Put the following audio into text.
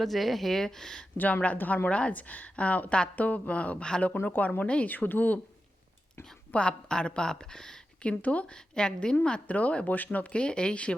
যে হে ধর্মরাজ, তার তো ভালো কোনো কর্ম নেই, শুধু পাপ আর পাপ, কিন্তু একদিন মাত্র বৈষ্ণবকে এই সেবা।